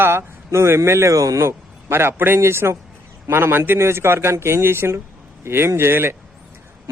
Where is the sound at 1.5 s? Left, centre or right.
Right.